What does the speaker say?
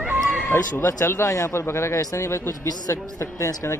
भाई सौदा चल रहा है यहाँ पर बकरा का, ऐसा नहीं भाई कुछ बेच सकते हैं इसके अंदर।